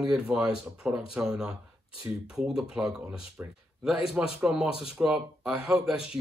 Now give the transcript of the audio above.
Advise a product owner to pull the plug on a sprint. That is my Scrum Master Scrub. I hope that's